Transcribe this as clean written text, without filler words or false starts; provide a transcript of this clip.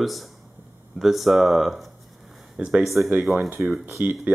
This is basically going to keep the